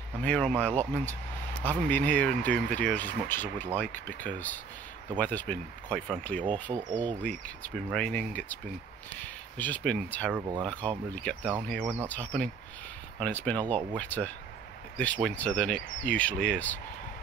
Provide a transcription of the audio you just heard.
I'm here on my allotment. I haven't been here and doing videos as much as I would like because the weather's been quite frankly awful all week. It's been raining, it's just been terrible, and I can't really get down here when that's happening. And it's been a lot wetter this winter than it usually is.